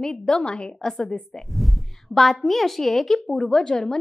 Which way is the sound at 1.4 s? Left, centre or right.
Centre.